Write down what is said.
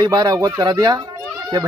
बार अवगत करा दिया कि।